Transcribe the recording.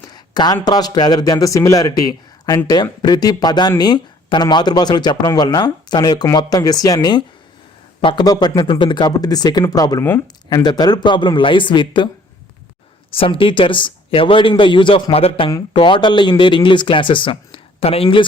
Contrast rather than the similarity. అంటే ప్రతి పదాన్ని తన మాతృభాషలో చెప్పడం వలన తన యొక్క మొత్తం విషయాన్ని పక్కదో పట్టినట్టు ఉంటుంది. కాబట్టి ఇది second problem. And the third problem lies with some teachers avoiding the use of mother tongue totally in their English classes. తన ఇంగ్లీష్